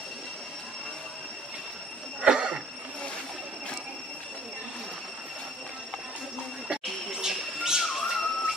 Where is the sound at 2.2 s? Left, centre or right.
Right.